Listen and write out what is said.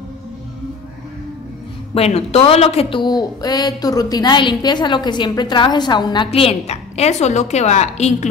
Bueno, todo lo que tú, tu rutina de limpieza, lo que siempre trabajes a una clienta, eso es lo que va a incluir.